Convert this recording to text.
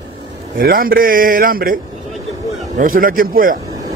El hambre es el hambre. No se no hay quien pueda.